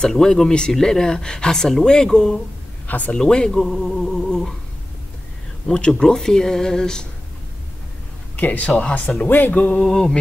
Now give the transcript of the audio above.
Hasta luego, miss you later. Hasta luego. Hasta luego. Muchas gracias. Okay, so hasta luego.